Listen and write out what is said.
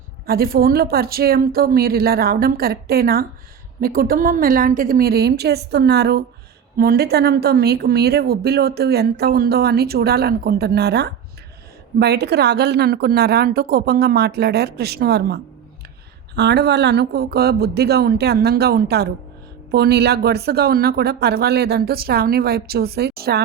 అది ఫోన్లో పరిచయంతో మీరు ఇలా రావడం కరెక్టేనా? మీ కుటుంబం ఎలాంటిది? మీరు ఏం చేస్తున్నారు? మొండితనంతో మీకు మీరే ఉబ్బిలోతు ఎంత ఉందో అని చూడాలనుకుంటున్నారా? బయటకు రాగలననుకున్నారా అంటూ కోపంగా మాట్లాడారు కృష్ణవర్మ. ఆడవాళ్ళు అనుకోక బుద్ధిగా ఉంటే అందంగా ఉంటారు. పోనీ ఇలా గొడసగా ఉన్నా కూడా పర్వాలేదంటూ శ్రావణి వైపు చూసి.